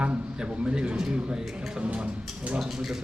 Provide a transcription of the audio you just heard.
ท่านแต่ผมไม่ได้เอ่ยชื่อไปกับสำนวนเพราะว่าผมก็จะ